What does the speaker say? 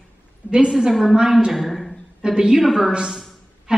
This is a reminder that the universe has